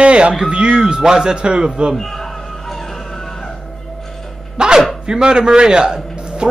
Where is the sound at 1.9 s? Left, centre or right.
Centre.